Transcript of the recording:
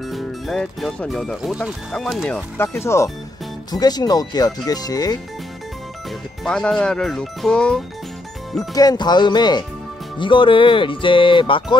넷, 여섯, 여덟. 오, 딱 맞네요. 딱 해서 두 개씩 넣을게요. 두 개씩. 이렇게 바나나를 넣고 으깬 다음에 이거를 이제 막걸리.